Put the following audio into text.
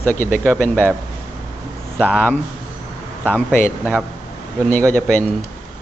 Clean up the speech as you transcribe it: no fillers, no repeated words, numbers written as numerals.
Circuit Breaker เป็นแบบ 3 เฟสนะครับ รุ่นนี้ก็จะเป็น